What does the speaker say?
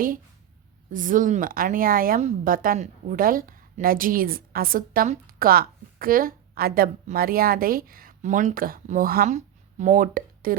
ஜுல்ம் அநியாயம், பதன் உடல், நஜீஸ் அசுத்தம், கு அதப் மரியாதை, முன்க் முகம், மோட்.